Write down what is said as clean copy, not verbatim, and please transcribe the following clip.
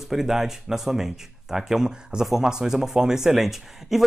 Prosperidade na sua mente, tá? Que as afirmações é uma forma excelente. E